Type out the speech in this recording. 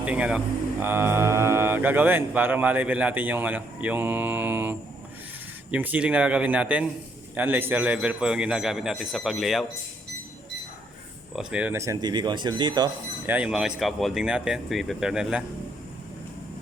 Ating gagawin para ma-level natin yung ceiling na gagawin natin. Yan, laser level po yung ginagamit natin sa pag-layout. Tapos meron na siyang TV console dito. Yan, yung mga scaffolding natin, prepare na.